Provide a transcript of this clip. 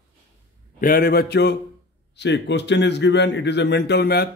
प्यारे बच्चों, see, question is given, it is a mental math.